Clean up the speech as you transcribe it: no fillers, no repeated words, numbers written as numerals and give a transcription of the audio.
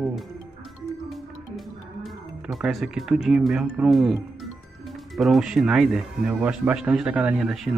Trocar isso aqui tudinho mesmo por um Schneider, né? Eu gosto bastante daquela linha da Schneider.